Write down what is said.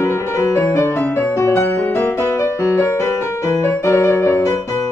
(no speech)